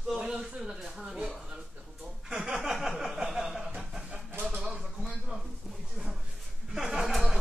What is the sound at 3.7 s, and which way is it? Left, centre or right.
Vehicle, centre.